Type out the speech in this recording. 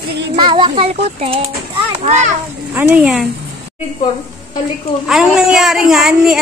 Mawakal ko, te. Ano yan? Anong nangyari nga?